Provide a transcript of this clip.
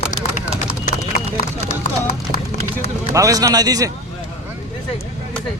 బాలకృష్ణ అన్న తీసే.